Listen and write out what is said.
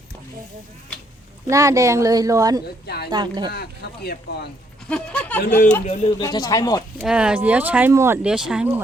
หน้าแดงเลยร้อน เดี๋ยวจ่าย ตากแดด เงินค่าข้าวเกรียบก่อน เดี๋ยวลืม เดี๋ยวลืม เดี๋ยวจะใช้หมด เออเดี๋ยวใช้หมด เดี๋ยวใช้หมด